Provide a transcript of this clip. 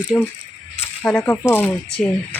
ഫലൊക്കെ phone വിളിച്ച്.